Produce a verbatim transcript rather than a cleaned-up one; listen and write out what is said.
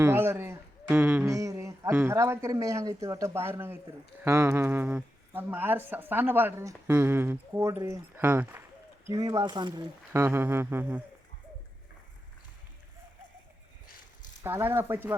ಭಾಳ ರೀ. ಹ್ಞೂ ಹ್ಞೂ. ಮೇ ರೀ, ಅದು ಖರಾಬ್ ಐತ್ರಿ. ಮೇ ಹಂಗೈತಿ, ಒಟ್ಟ ಬಾರ್ನಾಗ ಐತ್ರಿ. ಹಾಂ ಹಾಂ ಹಾಂ ಹಾಂ. ಮತ್ತು ಮಾರ್ ಸಣ್ಣ ಭಾಳ ರೀ. ಹ್ಞೂ ಹ್ಞೂ ಹ್ಞೂ. ಕೋಡ್ರಿ. ಹಾಂ. ಕಿವಿ ಭಾಳ ಸಣ್ಣ ರೀ. ಹಾಂ ಹಾಂ ಹಾಂ ಹಾಂ ಹಾಂ. ಕಾಲಾಗ ಪಚ್ಚಿ.